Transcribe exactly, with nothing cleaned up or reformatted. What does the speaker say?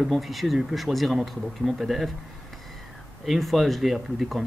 Le bon fichier, je peux choisir un autre document P D F. Et une fois je l'ai uploadé comme